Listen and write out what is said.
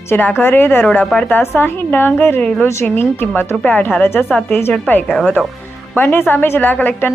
જેના ઘરે દરોડા પાડતા 60 નંગ રેલો જેની કિંમત રૂપિયા 18,000 સાથે ઝડપાઈ ગયો હતો. બંને સામે જિલ્લા કલેક્ટર.